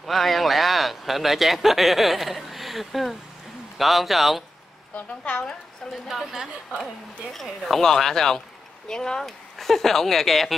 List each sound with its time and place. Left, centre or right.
0.0 s speech: centre
5.2 s a woman's voice: left
6.0 s speech: centre